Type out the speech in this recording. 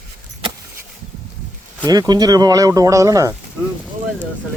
எலி குஞ்சு இருக்கப்ப வலைய விட்டு ஓடாதுல்லண்ணே? போகாது.